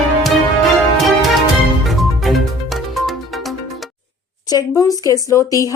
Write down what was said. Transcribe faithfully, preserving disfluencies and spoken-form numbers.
Check bounce కేసులో తీహార్.